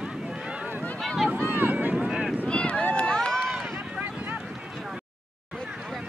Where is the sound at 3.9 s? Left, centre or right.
Right.